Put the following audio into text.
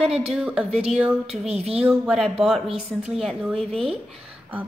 Gonna do a video to reveal what I bought recently at Loewe.